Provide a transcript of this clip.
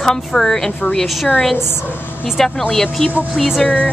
Comfort and for reassurance. He's definitely a people pleaser.